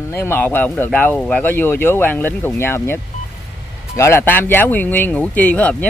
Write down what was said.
Nếu một là không được đâu, phải có vua chúa quan lính cùng nhau hợp nhất, gọi là tam giáo nguyên nguyên ngũ chi phải hợp nhất.